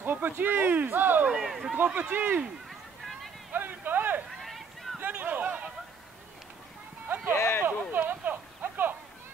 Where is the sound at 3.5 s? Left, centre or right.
Right.